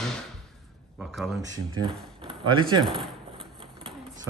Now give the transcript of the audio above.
Bakalım şimdi. Ali'cim.